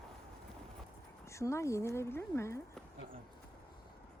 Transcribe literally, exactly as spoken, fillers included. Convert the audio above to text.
Şunlar yenilebilir mi?